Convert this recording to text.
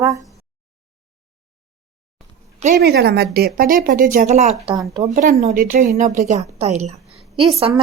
ಪ್ರೇಮಿಗಳ ಮಧ್ಯೆ ಪದೇ ಪದೇ ಜಗಳ ಆಗ್ತಾ ಉಂಟು. ಒಬ್ಬರನ್ನು ನೋಡಿದರೆ ಇನ್ನೊಬ್ಬರಿಗೆ ಆಗ್ತಾ ಇಲ್ಲ. ಈ.